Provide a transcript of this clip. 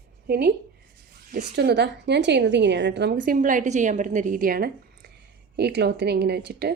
ഇനി ജസ്റ്റ് ഒന്നിതാ ഞാൻ ചെയ്യുന്നത് ഇങ്ങനെയാണ് കേട്ടോ. നമുക്ക് സിമ്പിളായിട്ട് ചെയ്യാൻ പറ്റുന്ന രീതിയാണ്. ഈ ക്ലോത്തിനെ ഇങ്ങനെ വെച്ചിട്ട്.